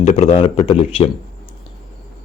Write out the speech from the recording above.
പ്രധാനപ്പെട്ട ലക്ഷ്യം.